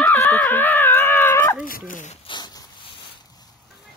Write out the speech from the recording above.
What are you doing?